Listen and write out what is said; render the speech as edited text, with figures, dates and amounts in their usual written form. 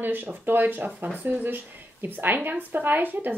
Auf Deutsch, auf Französisch gibt es Eingangsbereiche. Das